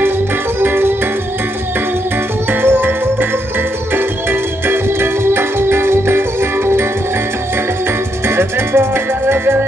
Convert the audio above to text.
No me importa lo que